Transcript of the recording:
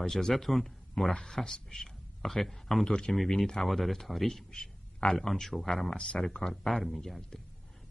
اجازتون مرخص بشم. آخه همونطور که می‌بینید هوا داره تاریک می‌شه. الان شوهرم از سر کار بر می‌گرده.